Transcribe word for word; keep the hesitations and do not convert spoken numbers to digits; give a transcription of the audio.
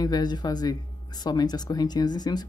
Ao invés de fazer somente as correntinhas em cima, você